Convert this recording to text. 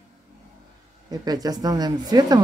И опять основным цветом.